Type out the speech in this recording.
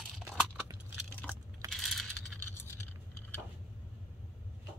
(no speech)